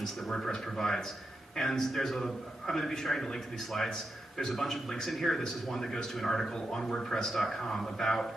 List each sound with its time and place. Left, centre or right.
0.0 s a man's voice: centre